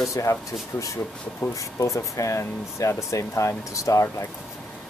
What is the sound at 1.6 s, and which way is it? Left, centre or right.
Speech, left.